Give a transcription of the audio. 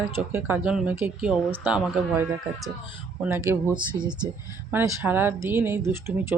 চোখে কাজল মেখে কী অবস্থা, আমাকে ভয় দেখাচ্ছে, ওনাকে ভূত সেজেছে। মানে সারাদিন এই দুষ্টুমি।